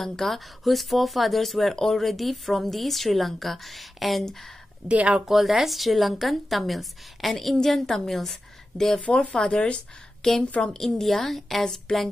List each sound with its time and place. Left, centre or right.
0.0 s speech: centre
4.8 s speech: right
5.2 s speech: centre; by 9.8 s left
10.2 s speech: centre